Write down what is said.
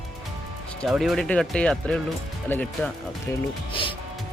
അവിടെ ഇവിടെ ഇട്ട് കട്ട് ചെയ്യുക, അത്രയേ ഉള്ളൂ. അല്ല, കെട്ടുക, അത്രയേ ഉള്ളൂ.